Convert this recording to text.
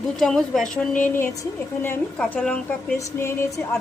2 চামচ বেসন নিয়ে নিয়েছি। এখানে আমি কাঁচা লঙ্কা পেস্ট নিয়ে নিয়েছি।